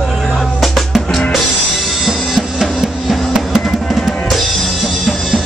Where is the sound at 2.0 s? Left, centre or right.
Centre.